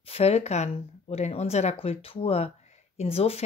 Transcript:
Völkern oder in unserer Kultur insofern